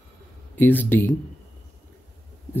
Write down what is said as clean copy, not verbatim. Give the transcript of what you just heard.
Is D.